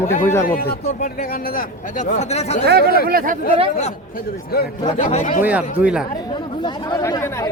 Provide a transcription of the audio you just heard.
মোটামুটি হয়ে যাওয়ার মধ্যে। 1,90,000 আর 2 লাখ।